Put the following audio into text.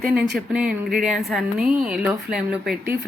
అయితే నేను చెప్పిన ఇంగ్రీడియంట్స్ అన్నీ లో ఫ్లేమ్లో పెట్టి.